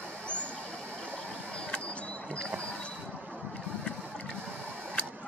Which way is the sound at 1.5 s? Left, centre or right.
Left.